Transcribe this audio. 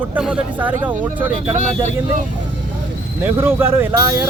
మొట్టమొదటిసారిగా ఓట్ చోరీ ఎక్కడన్నా జరిగింది? నెహ్రూ గారు ఎలా అయ్యారు?